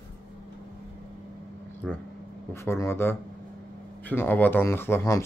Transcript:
Bura. Bu formada bütün avadanlıqlar hamısı.